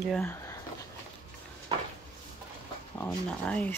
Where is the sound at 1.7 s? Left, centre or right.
Centre.